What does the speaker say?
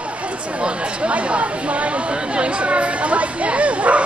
It's a long time. I'm like, yeah.